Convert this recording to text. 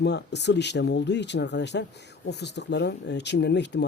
Isıl işlemi olduğu için arkadaşlar o fıstıkların çimlenme ihtimali.